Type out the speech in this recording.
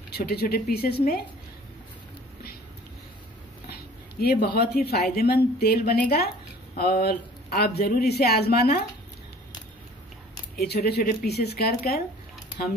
छोटे छोटे पीसेस में। ये बहुत ही फायदेमंद तेल बनेगा और आप ज़रूर इसे आजमाना। ये छोटे छोटे पीसेस कर कर हम।